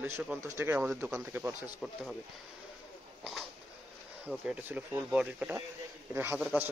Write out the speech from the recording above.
4050 টাকায় আমাদের দোকান থেকে পারচেস করতে হবে। ওকে, এটা ছিল ফুল বডির কাটা। এটার হাতের কাজটা।